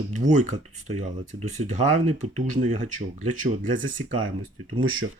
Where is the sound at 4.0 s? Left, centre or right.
Right.